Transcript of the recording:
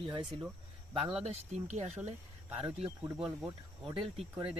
হয়েছিল। বাংলাদেশ টিমকে আসলে ভারতীয় football board hotel ঠিক করে।